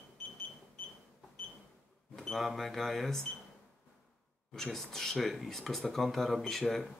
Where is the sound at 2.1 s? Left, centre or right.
Centre.